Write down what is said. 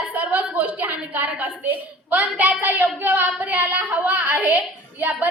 सर्वच गोष्टी हानिकारक असते, पण त्याचा योग्य वापर यायला हवा आहे. या.